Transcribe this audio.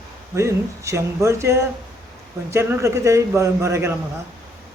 म्हणजे 100च्या 95% तरी बरा केला मला.